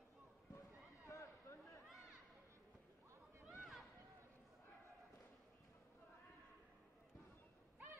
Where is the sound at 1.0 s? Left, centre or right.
Left.